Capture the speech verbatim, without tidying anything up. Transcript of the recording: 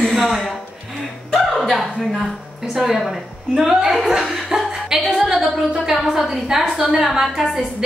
Vamos allá. Ya, venga. Eso lo voy a poner. No. Estos son los dos productos que vamos a utilizar. Son de la marca.